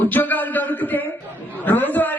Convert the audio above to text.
ఉద్యోగాలు దొరికితే రోజువారీ.